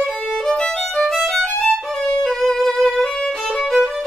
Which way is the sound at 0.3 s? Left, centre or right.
Centre.